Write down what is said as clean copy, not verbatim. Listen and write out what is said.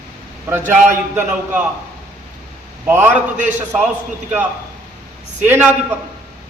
ప్రజా యుద్ధ నౌక, భారతదేశ సాంస్కృతిక సేనాధిపతి.